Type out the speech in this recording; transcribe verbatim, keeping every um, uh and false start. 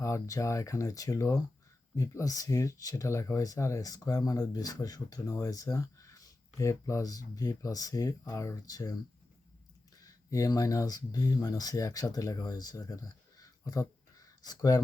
আর যা এখানে ছিল B plus C সেটা লেখা হয়েছে, আর square minus B square সূত্র নেওয়া হয়েছে, A plus B plus C, আর হচ্ছে A minus B minus C একসাথে লেখা হয়েছে এখানে, অর্থাৎ স্কোয়ার।